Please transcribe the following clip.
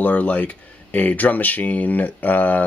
Like a drum machine,